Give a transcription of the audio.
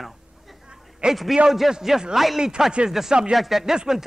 HBO just lightly touches the subjects that this one